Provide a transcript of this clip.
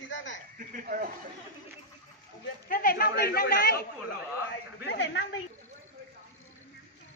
Thế phải mang bình sang đây. Thế phải mang bình.